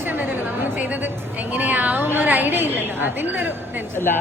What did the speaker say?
വരുമല്ലോ, നമ്മൾ ചെയ്തത് എങ്ങനെയാവും ഒരു ഐഡിയ ഇല്ലല്ലോ, അതിന്റെ ഒരു ടെൻഷൻ.